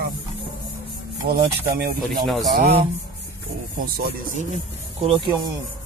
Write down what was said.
Volante também original do carro. O consolezinho. Coloquei um.